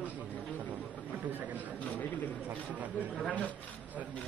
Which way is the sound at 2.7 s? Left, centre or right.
Right.